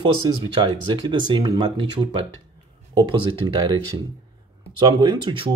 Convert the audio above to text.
Forces which are exactly the same in magnitude but opposite in direction. So I'm going to choose